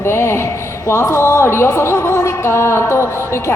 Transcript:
와서 리허설 하고 하니까 또 이렇게.